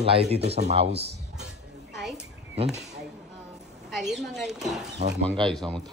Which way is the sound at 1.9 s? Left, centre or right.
Centre.